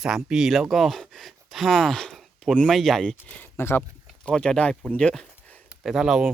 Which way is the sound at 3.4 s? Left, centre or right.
Left.